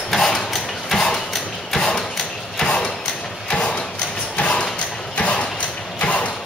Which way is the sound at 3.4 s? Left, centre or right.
Left.